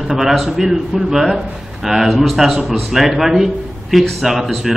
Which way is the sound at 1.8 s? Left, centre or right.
Centre.